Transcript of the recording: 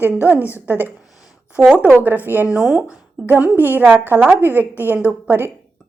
ಎಂದು ಅನ್ನಿಸುತ್ತದೆ. ಫೋಟೋಗ್ರಫಿಯನ್ನು ಗಂಭೀರ ಕಲಾಭಿವ್ಯಕ್ತಿ ಎಂದು.